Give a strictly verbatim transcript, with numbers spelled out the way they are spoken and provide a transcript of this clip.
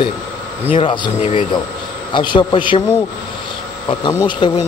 Ни разу не видел. А все почему? Потому что вы.